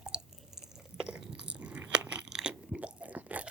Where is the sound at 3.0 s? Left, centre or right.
Right.